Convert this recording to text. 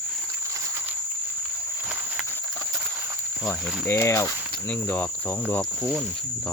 พอเห็นแล้วหนึ่งดอกสองดอกพูนดอก